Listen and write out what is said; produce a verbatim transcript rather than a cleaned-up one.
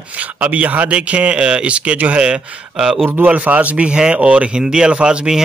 अब यहाँ देखें, इसके जो है उर्दू अल्फाज भी हैं और हिंदी अल्फाज भी हैं।